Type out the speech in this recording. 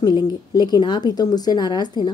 मिलेंगे, लेकिन आप ही तो मुझसे नाराज थे ना।